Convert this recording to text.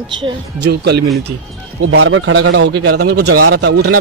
अच्छा। जो कल मिली थी, वो बार बार खड़ा खड़ा होके कह रहा था, मेरे को जगा रहा था, उठना।